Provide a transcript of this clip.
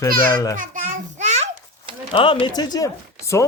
Ederler. Arkadaşlar. Aa Meteciğim, son.